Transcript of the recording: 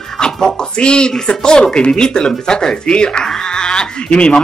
¿A poco sí? Dice, todo lo que viviste lo empezaste a decir. Ah, y mi mamá.